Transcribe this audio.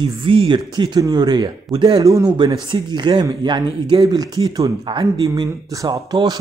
Severe ketonuria، وده لونه بنفسجي غامق، يعني إيجابي الكيتون عندي من 19.